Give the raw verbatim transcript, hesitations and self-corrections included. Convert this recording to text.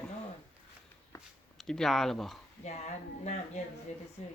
กินยาหรือบ่ ยาน้ำเย็นสิไปซื้อ.